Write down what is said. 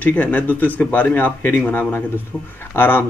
ठीक है। नहीं दोस्तों इसके बारे में आप हेडिंग बना बना के दोस्तों आराम।